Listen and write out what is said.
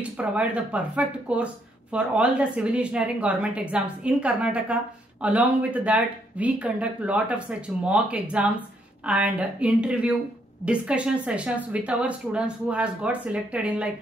Which provide the perfect course for all the civil engineering government exams in Karnataka. Along with that, we conduct lot of such mock exams and interview discussion sessions with our students who has got selected in like.